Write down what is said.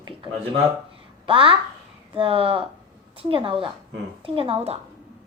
마지막. But the 튕겨 나오다. 튕겨 나오다.